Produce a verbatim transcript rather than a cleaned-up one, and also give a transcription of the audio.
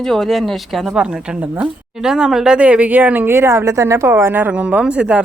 ജോലി അന്വേഷിക്കാമെന്ന് പറഞ്ഞിട്ടുണ്ടെന്ന്. ഇവിടെ നമ്മളുടെ ദേവികയാണെങ്കിൽ രാവിലെ തന്നെ പോകാനിറങ്ങുമ്പം സിദ്ധാർത്ഥ.